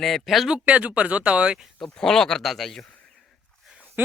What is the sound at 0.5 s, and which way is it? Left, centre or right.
Speech, right.